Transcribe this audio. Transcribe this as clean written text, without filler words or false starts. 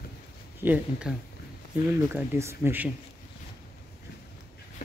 Here in town. You look at this machine.